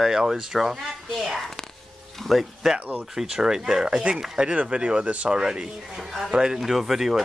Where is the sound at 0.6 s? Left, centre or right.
Centre.